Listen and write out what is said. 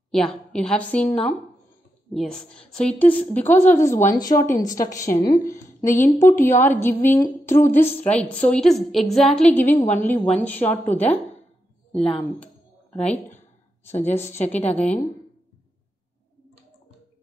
Yeah, you have seen now. Yes. So it is because of this one shot instruction, the input you are giving through this, right? So it is exactly giving only one shot to the lamp, right? So just check it again.